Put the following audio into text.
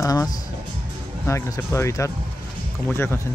Nada más, nada que no se pueda evitar con mucha concentración.